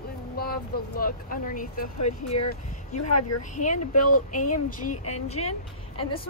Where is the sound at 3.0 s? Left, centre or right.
Left.